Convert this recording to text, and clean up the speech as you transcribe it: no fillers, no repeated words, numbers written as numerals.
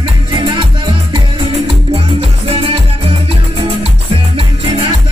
Me enchina hasta la piel cuando suena el acordeón, se me enchina.